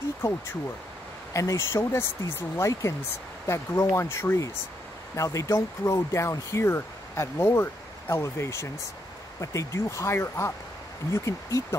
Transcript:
Ecotour, and they showed us these lichens that grow on trees. Now, they don't grow down here at lower elevations, but they do higher up, and you can eat them.